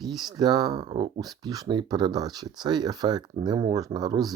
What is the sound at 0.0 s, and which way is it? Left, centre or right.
Speech, centre.